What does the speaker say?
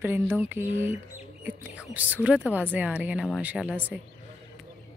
परिंदों की इतनी खूबसूरत आवाज़ें आ रही हैं ना माशाल्लाह से।